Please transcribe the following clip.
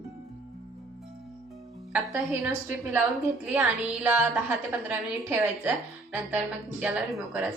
आता he knows strip मी लावून घेतली आणि हिला 10 ते 15 मिनिट ठेवायचं आहे. नंतर मग याला रिमूव्ह करायचं.